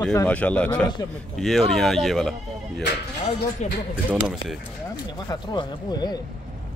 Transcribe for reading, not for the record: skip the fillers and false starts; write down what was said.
ये माशाल्लाह अच्छा, ये और यहाँ ये वाला, ये दोनों में से।